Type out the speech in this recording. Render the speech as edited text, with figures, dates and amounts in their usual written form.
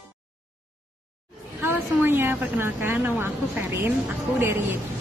Halo semuanya, perkenalkan nama aku Ferin, aku dari